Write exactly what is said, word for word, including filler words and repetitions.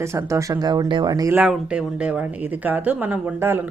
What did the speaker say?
సంతోషంగా ఉండేవాడిని, ఇలా ఉంటే ఉండేవాడిని, ఇది కాదు. మనం ఉండాలను.